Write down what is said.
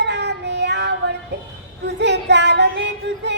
राहणे आवडते. तुझे चालणे, तुझे.